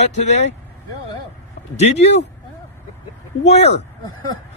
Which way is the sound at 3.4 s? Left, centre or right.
Left.